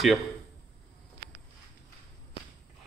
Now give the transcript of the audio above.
Yok.